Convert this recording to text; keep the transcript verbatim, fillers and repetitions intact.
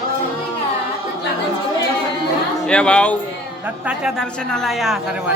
ए भाऊ. दत्ताच्या दर्शनाला या सर्व.